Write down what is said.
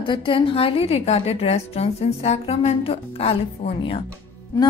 The 10 highly regarded restaurants in Sacramento, California.